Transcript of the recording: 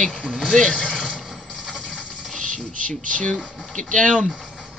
Take this. Shoot, shoot, shoot. Get down.